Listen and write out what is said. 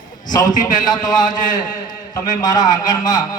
સૌથી પહેલા તો આજે તમે મારા આંગણમાં.